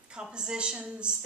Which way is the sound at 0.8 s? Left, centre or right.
Centre.